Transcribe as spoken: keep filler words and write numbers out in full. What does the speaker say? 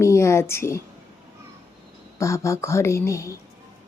ঘুমিয়ে আছে, বাবা ঘরে নেই।